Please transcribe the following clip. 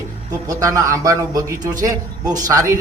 તો પોતાના આંબાનો બગીચો છે બહુ સારી.